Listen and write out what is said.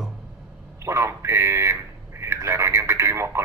Bueno, la reunión que tuvimos con